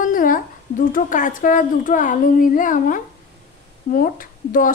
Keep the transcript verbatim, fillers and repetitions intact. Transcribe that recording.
বন্ধুরা, দুটো কাঁচকলা দুটো আলু মিলে আমার মোট দশ।